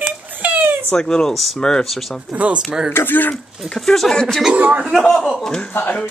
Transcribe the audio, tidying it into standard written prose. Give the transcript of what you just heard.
It's like little Smurfs or something. Little Smurfs. Confusion! Confusion! Jimmy Carr, no!